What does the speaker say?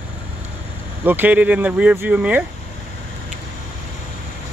Located in the rear view mirror.